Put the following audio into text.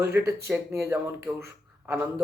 Dated check নিয়ে যেমন কেউ আনন্দ।